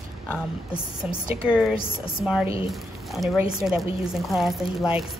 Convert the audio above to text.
Some stickers, a Smartie, an eraser that we use in class that he likes.